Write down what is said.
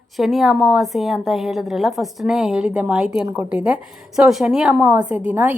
ಶನಿ ಅಮಾವಾಸ್ಯೆ ಅಂತ ಹೇಳಿದ್ರಲ್ಲ, ಫಸ್ಟ್ನೇ ಹೇಳಿದ್ದೆ, ಮಾಹಿತಿಯನ್ನು ಕೊಟ್ಟಿದ್ದೆ. ಸೊ ಶನಿ ಅಮಾವಾಸ್ಯೆ ದಿನ.